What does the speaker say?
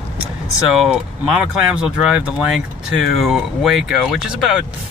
So Mama Clams will drive the length to Waco, which is about